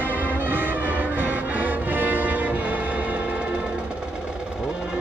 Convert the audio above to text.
(no speech)